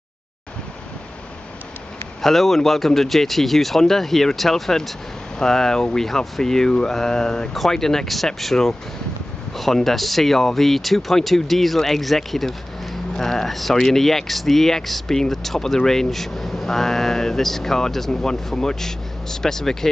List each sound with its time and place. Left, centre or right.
2.2 s speech: centre